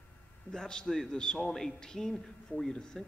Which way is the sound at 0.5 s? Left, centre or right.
Centre.